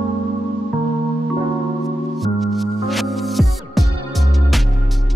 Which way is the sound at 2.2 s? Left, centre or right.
Centre.